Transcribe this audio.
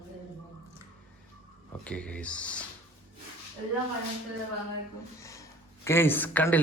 Okay guys, എല്ലാം കഴിഞ്ഞിട്ട് വാങ്ങായിരിക്കും. Guys കണ്ടില്ലേ?